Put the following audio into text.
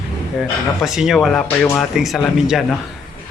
Ayan, kung napansin nyo, wala pa yung ating salamin dyan, no?